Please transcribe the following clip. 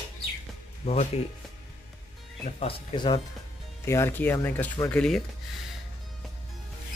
बहुत ही नफासत के साथ तैयार किया हमने कस्टमर के लिए।